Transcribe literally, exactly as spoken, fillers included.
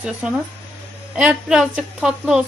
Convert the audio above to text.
İstiyorsanız. Eğer birazcık tatlı olsun.